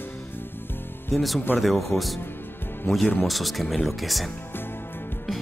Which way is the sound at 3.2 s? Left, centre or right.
Centre.